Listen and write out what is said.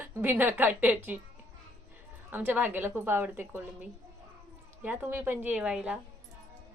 बिना काट्याची. आमच्या भाग्याला खूप आवडते कोळंबी. या तुम्ही पण जेवायला.